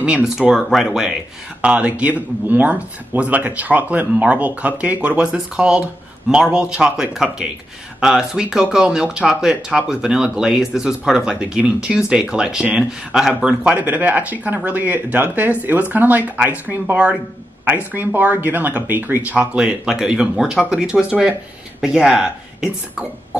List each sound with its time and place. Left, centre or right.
0.0 s speech: centre
1.6 s speech: centre
13.7 s speech: right
19.3 s speech: centre